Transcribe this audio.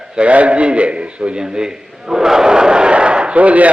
စကားကြီးတယ်လို့ဆိုခြင်းသေးဆိုစရာ။